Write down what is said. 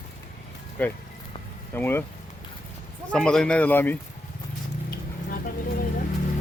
काय, त्यामुळं समाधानी नाही झालो आम्ही.